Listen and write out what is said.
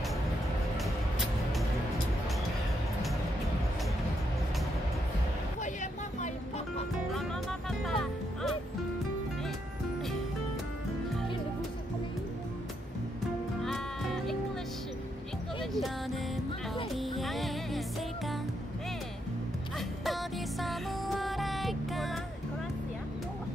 Mama, papa. 네. 아, English. English. 너는 어디에 있을까? 네. 어디서 무얼 할까? Croatia.